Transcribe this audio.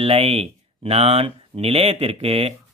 இல்லை, நான் நிலையத்திற்கு.